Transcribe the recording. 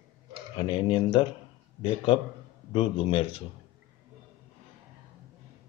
અને એની અંદર 2 કપ દૂધ ઉમેરશું.